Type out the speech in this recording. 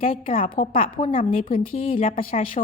ได้กล่าวพบปะผู้นำในพื้นที่และประชาช